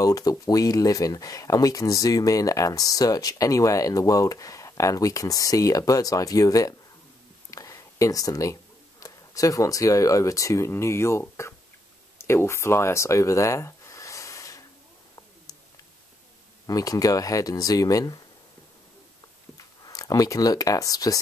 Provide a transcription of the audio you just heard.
That we live in, and we can zoom in and search anywhere in the world, and we can see a bird's eye view of it instantly. So if we want to go over to New York, it will fly us over there, and we can go ahead and zoom in, and we can look at specific